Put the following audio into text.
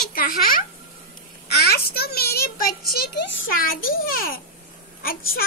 कहा, आज तो मेरे बच्चे की शादी है, अच्छा।